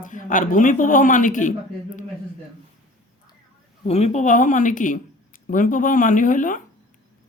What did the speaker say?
আর ভূমি প্রবাহ মানে কি? ভূমি প্রবাহ মানে কি? ভূমি প্রবাহ মানে হলো